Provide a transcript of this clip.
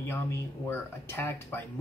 Yami were attacked by